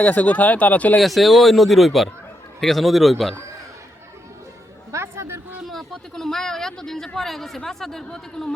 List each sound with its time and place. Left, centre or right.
0.0 s speech: centre
0.9 s speech: centre
4.9 s a sound: right
5.6 s speech: centre